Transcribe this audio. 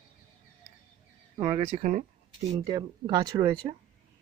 আমার কাছে এখানে তিনটে গাছ রয়েছে।